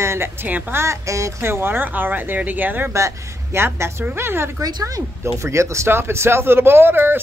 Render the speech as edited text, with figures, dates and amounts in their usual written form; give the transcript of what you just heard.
Tampa and Clearwater all right there together. But yeah, that's where we went. Had a great time. Don't forget the stop at South of the Border.